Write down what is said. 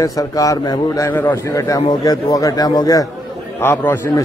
सरकार महबूब इलाही में रोशनी का टाइम हो गया, दुआ का टाइम हो गया, आप रोशनी में।